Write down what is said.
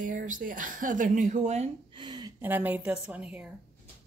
There's the other new one, and I made this one here.